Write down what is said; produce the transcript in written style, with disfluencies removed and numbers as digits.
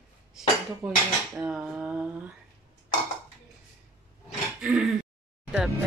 ཞིམ་མདོག་ཁ་པོ་ཡོད་ད།